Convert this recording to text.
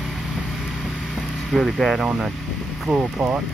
It's really bad on the floor part.